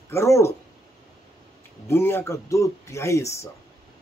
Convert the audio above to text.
करोड़, दुनिया का 2/3 हिस्सा।